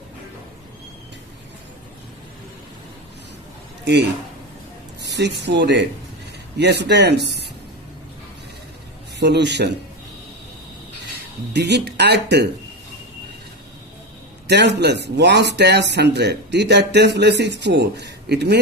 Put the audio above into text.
A 648. Yes, students, solution. Digit at tens place, ones, tens, hundred. Digit at tens place is 4. It means